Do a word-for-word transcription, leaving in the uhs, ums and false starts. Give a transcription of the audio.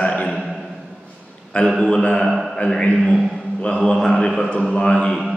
Al-ula al-ilmu wa huwa ma'rifatullahi.